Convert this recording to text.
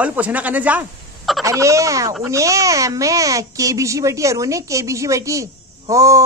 पोछना करने जा। अरे उन्हें मैं केबीसी बटी अरुण केबीसी बटी हो।